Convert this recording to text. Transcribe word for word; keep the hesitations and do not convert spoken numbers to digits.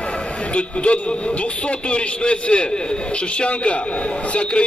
До, до двохсотої річниці Шевченка ця країна.